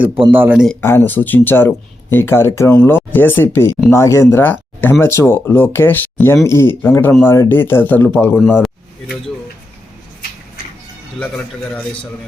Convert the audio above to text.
పొందాలని ఆయన సూచించారు. ఈ కార్యక్రమంలో ACP Nagendra, MHO Lokesh, ME Venkataramana Reddy తదితరులు పాల్గొన్నారు. ఈరోజు జిల్లా కలెక్టర్ గారి ఆదేశాల.